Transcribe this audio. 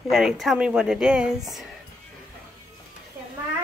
You gotta tell me what it is.